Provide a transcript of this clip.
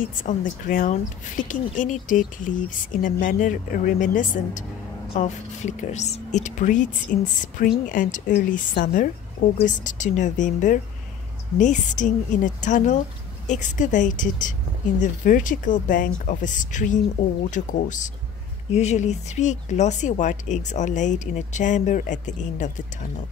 On the ground, flicking any dead leaves in a manner reminiscent of flickers. It breeds in spring and early summer, August to November, nesting in a tunnel excavated in the vertical bank of a stream or watercourse. Usually 3 glossy white eggs are laid in a chamber at the end of the tunnel.